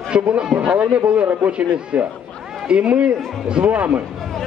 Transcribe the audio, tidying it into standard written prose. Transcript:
Щоб у нас головне були робочі місця. І ми з вами.